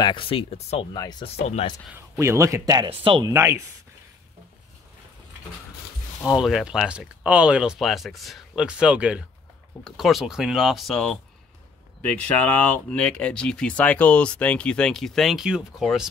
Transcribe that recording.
Back seat. It's so nice. It's so nice. Will you look at that? It's so nice. Oh, look at that plastic. Oh, look at those plastics. Looks so good. Of course, we'll clean it off. So big shout out, Nick at GPcycles. Thank you, thank you, thank you. Of course,